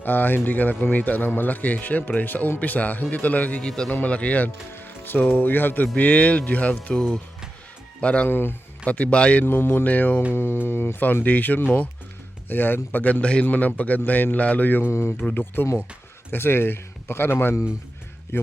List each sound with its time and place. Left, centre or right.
0.0 s speech: left
3.6 s speech: centre
3.8 s speech: left
4.7 s music: left
5.3 s speech: left
8.3 s speech: left
8.9 s speech: left
9.4 s speech: left
10.3 s speech: left